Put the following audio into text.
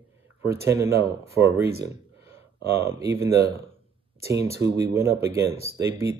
We're 10-0 for a reason. Even the teams who we went up against, they beat